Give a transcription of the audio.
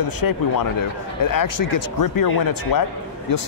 The shape we want to do. It actually gets grippier when it's wet. You'll see.